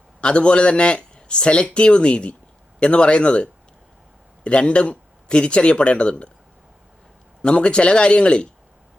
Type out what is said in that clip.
അതുപോലെ തന്നെ സെലക്റ്റീവ് നീതി എന്ന് പറയുന്നത് രണ്ടും തിരിച്ചറിയപ്പെടേണ്ടതുണ്ട്. നമുക്ക് ചില കാര്യങ്ങളിൽ